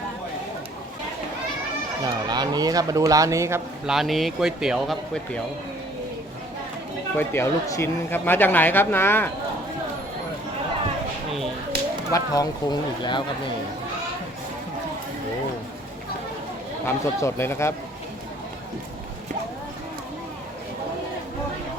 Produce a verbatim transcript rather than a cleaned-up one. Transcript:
อ่าร้านนี้ครับมาดูร้านนี้ครับ ร้านนี้ก๋วยเตี๋ยวครับก๋วยเตี๋ยว ก๋วยเตี๋ยวลูกชิ้นครับ มาจากไหนครับนะ นี่วัดทองคงอีกแล้วครับนี่ โอ้ ทำสดๆเลยนะครับ